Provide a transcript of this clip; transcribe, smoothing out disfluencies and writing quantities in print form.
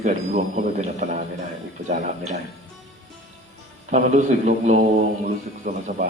เกิดรวมเข้าไปเป็นอัปปนาไม่ได้ อุปจาระไม่ได้ ถ้ามันรู้สึกโล่งๆรู้สึกสบา